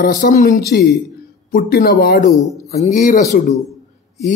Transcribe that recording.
రసం నుంచి పుట్టినవాడు అంగీరసుడు. ఈ